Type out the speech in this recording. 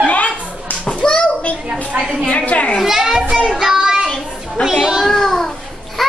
Next. Your turn. Can I have some dots, please? Okay.